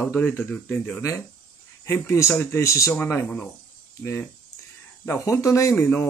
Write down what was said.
アウトレットで売ってんだよね。返品されて支障がないものを。ね。だから本当の意味の